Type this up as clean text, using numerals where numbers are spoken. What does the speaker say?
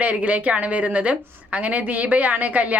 അരികിലേക്കാണ് വരുന്നത്. അങ്ങനെ ദീപയാണ് കല്യാണ.